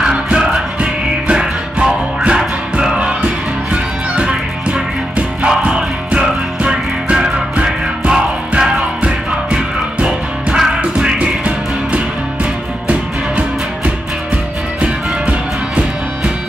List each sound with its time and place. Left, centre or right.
0.0 s music: centre
14.8 s music: right